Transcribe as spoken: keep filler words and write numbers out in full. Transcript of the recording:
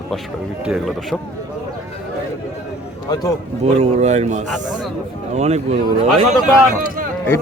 পাঁচশো টাকা বিক্রি হয়ে গেল দর্শক। বড় বড় আইড় মাছ, অনেক বড় বড়। এই।